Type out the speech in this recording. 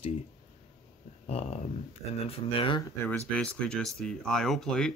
And then from there, it was basically just the I/O plate.